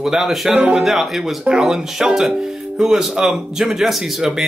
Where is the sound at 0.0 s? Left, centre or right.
Centre.